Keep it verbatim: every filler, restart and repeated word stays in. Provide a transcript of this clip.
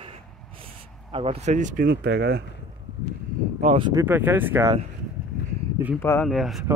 Agora tô cheio de espinho no pé, galera. Ó, eu subi pra aquela escada e vim parar nessa.